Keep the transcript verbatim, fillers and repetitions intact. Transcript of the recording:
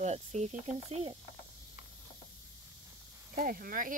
Let's see if you can see it. Okay, I'm right here.